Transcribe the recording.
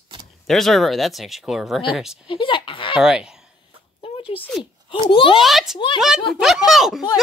There's a reverse. That's actually cool reverse. He's like, ah. All right. Then what'd you see? What? What? What? No! What?